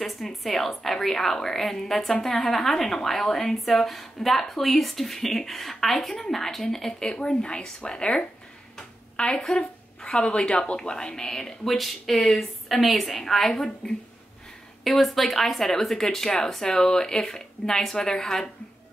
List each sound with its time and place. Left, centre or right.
0.0 s a woman's voice: centre; by 8.3 s left
8.7 s a sound: left
9.6 s a woman's voice: left
11.7 s a woman's voice: centre